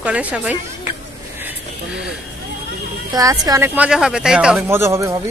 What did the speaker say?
করে সবাই। তো আজকে অনেক মজা হবে, তাই তো? অনেক মজা হবে ভাবি।